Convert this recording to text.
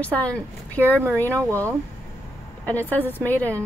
Pure merino wool, and it says it's made in